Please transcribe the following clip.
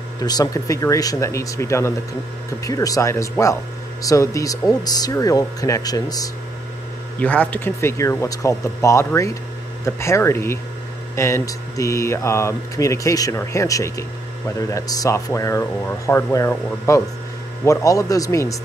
There's some configuration that needs to be done on the computer side as well. So these old serial connections, you have to configure what's called the baud rate, the parity, and the communication or handshaking, whether that's software or hardware or both. What all of those means,